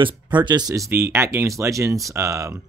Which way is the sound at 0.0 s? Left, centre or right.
Right.